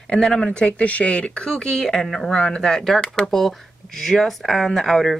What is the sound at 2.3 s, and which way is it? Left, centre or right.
A woman's voice, centre.